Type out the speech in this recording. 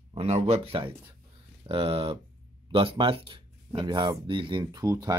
On our website, dust mask, and we have these in two types.